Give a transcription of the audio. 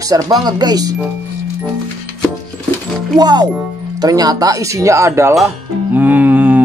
Besar banget guys. Wow, ternyata isinya adalah.